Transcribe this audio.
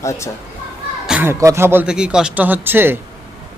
আচ্ছা, কথা বলতে কি কষ্ট হচ্ছে?